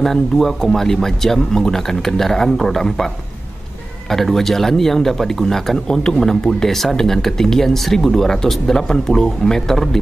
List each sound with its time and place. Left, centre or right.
0.0 s speech: centre
4.1 s speech: centre